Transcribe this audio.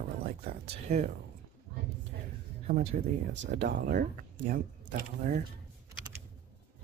Will like that too. How much are these? A dollar? Yep, dollar.